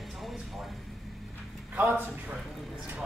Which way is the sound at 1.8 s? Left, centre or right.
Right.